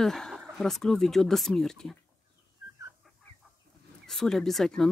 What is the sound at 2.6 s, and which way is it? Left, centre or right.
Chicken, right.